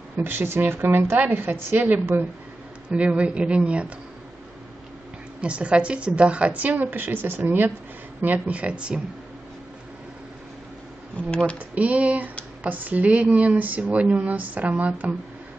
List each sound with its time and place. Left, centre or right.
0.2 s speech: right
3.0 s speech: centre
5.4 s speech: centre
11.1 s speech: centre
11.5 s speech: right